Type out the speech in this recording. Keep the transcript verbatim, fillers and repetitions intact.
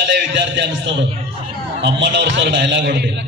ವಿದ್ಯಾರ್ಥಿ ಅನಿಸ್ತದ. ಅಮ್ಮನವ್ರ sir dialogue ಹೊಡೆದೆ.